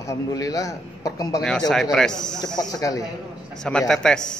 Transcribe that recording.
Alhamdulillah perkembangannya jauh sekali, cepat sekali. Sama tetes.